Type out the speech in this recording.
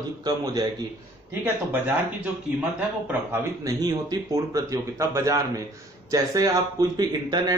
अधिक कम हो जाएगी। ठीक है, तो बाजार की जो कीमत है वो प्रभावित नहीं होती पूर्ण प्रतियोगिता बाजार में। जैसे आप कुछ भी इंटरनेट।